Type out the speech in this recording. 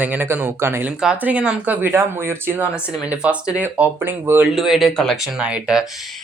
എങ്ങനെയൊക്കെ നോക്കുകയാണെങ്കിലും കാത്തിരിക്കാൻ നമുക്ക് വിടാമുയർച്ചി എന്ന് പറഞ്ഞ സിനിമേന്റെ first day opening world wide collection ആയിട്ട്.